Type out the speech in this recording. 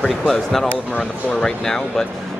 Pretty close. Not all of them are on the floor right now, but